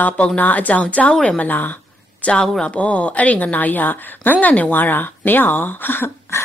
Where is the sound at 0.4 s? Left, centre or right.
Left.